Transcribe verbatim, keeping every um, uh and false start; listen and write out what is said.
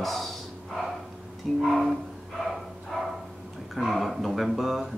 I think I can't remember, November.